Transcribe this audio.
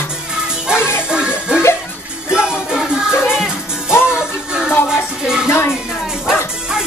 おいでおいでおいで、熊本に行って大きく回していないいないば。